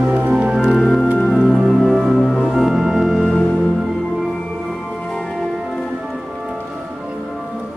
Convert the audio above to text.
(no speech)